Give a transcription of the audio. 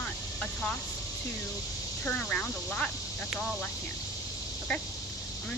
A toss to turn around a lot, that's all left hand. Okay? I'm going to